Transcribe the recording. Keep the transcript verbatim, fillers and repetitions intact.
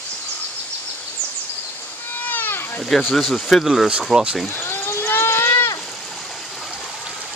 I guess this is Fiddler's Crossing.